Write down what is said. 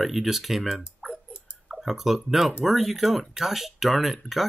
Right, you just came in. How close? No, where are you going? Gosh darn it.